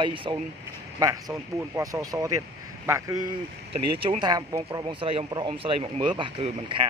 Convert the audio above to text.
30បាទ04ពណ៌សសទៀតបាទគឺធានាជូនថាបងប្រុសបងស្រីអ៊ំប្រុសអ៊ំស្រីមកមើលបាទគឺមិនខាត។